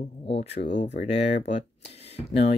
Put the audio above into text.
All through over there, but no,